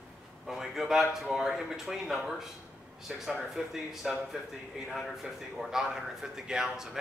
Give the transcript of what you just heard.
When we go back to our in-between numbers, 650, 750, 850, or 950 gallons a minute.